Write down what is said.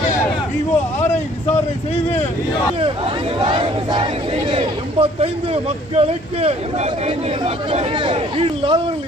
EORI விசாரணை செய்து 85 மக்களுக்கு வீடு இல்லாதவர்கள்.